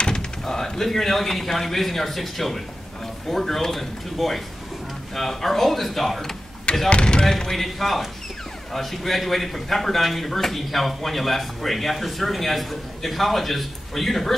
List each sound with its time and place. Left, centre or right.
0.0 s speech: centre
6.9 s speech: centre
7.2 s speech: centre